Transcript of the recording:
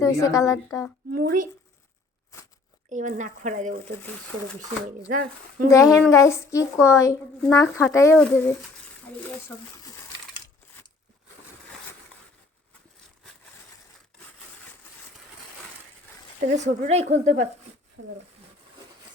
হয়েছে কালারটা। মুড়ি এবার নাক ফাটাই দেবো তো, 200 বেশি মেরে যা। দেখেন গাইস কি কয়, নাক ফাটাইও দেবে। আরে এ সব তাহলে ছোটটাই খুলতে পারতি।